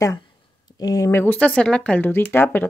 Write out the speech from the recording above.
Me gusta hacerla caldudita, pero